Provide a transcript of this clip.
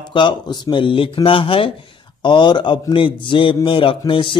आपका उसमें लिखना है और अपने जेब में रखने से।